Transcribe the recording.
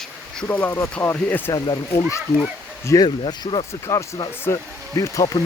Şuralarda tarihi eserlerin oluştuğu yerler. Şurası karşısı bir tapınak.